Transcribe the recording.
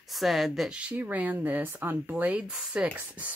said that she ran this on blade 6